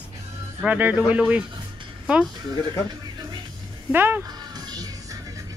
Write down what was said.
Brother Louie Louie. Huh? You get the car? Da.